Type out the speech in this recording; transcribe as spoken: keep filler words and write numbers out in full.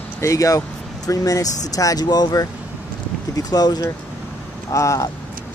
There you go. Three minutes to tide you over, give you closure. Uh,